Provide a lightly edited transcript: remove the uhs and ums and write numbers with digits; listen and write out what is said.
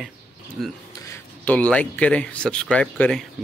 तो लाइक करें, सब्सक्राइब करें।